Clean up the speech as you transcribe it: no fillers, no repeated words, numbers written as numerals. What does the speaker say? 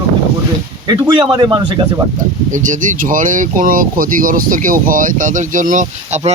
সুরক্ষিত করবে, এটুকুই আমাদের মানুষের কাছে বার্তা। যদি ঝড়ে কোনো ক্ষতিগ্রস্ত কেউ হয়, তাদের জন্য আপনারা।